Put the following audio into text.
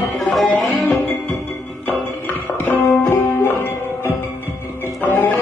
(no speech)